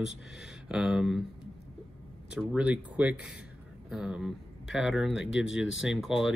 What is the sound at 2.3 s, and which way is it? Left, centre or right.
Speech, centre.